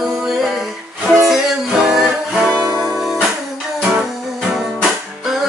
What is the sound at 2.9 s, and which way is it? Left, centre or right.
Music, centre.